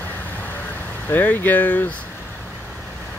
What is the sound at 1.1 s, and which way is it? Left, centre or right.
Speech, left.